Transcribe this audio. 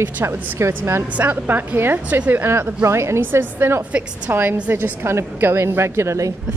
Brief chat with the security man. It's out the back here, straight through and out the right, and he says they're not fixed times, they just kind of go in regularly. I